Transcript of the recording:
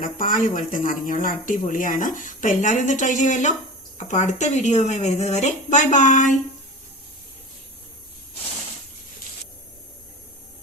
പാല് പോലത്തെ നാരങ്ങ വെള്ളം അടിപൊളിയാണ്. അപ്പോൾ എല്ലാവരും ഒന്ന് ട്രൈ ചെയ്യുമല്ലോ. അപ്പോൾ അടുത്ത വീഡിയോയുമായി വരുന്നത് വരെ ബൈ ബൈ.